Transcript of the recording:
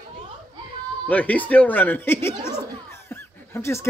Look, he's still running. I'm just